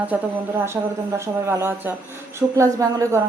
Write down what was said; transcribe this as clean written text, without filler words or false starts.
আছো? তো বন্ধুরা, আশা করি তোমরা সবাই ভালো আছো। শুক্লাস বেঙ্গলি।